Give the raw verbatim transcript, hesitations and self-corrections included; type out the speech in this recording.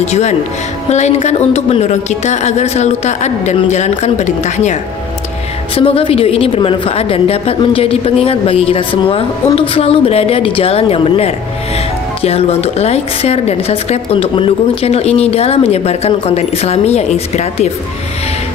Tujuan, melainkan untuk mendorong kita agar selalu taat dan menjalankan perintahnya. Semoga video ini bermanfaat dan dapat menjadi pengingat bagi kita semua untuk selalu berada di jalan yang benar. Jangan lupa untuk like, share, dan subscribe untuk mendukung channel ini dalam menyebarkan konten Islami yang inspiratif.